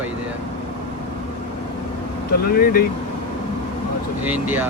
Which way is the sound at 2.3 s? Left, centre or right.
Left.